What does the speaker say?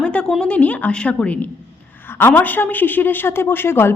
আমি তা কোনোদিনই আশা করিনি। আমার স্বামী শিশিরের সাথে বসে গল্প।